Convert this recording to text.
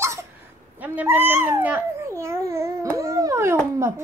냠냠냠냠냠냠. 엄마.